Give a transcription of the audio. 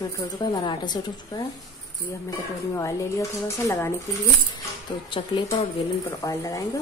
Minute हो चुका है, हमारा आटा सेट हो चुका है। ये हमने कटोरी में ऑयल ले लिया थोड़ा सा लगाने के लिए। तो चकले पर और बेलन पर ऑयल लगाएंगे।